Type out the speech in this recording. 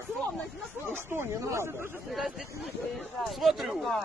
Ну что не надо? Смотрю.